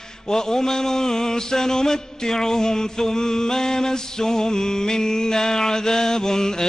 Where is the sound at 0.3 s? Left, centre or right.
Centre.